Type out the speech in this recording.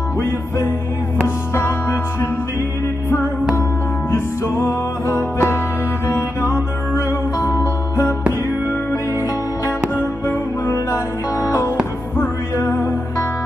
Well, your faith was strong, but you needed proof. You saw her bathing on the roof, her beauty and the moonlight overthrew you.